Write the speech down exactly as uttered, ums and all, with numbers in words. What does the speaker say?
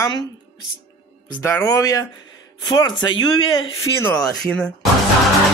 Здоровья. Forza Juve, fino alla fine.